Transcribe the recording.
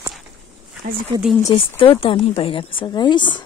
आजको दिन चाहिँ यस्तो दामी भइरहेको छ गाइस।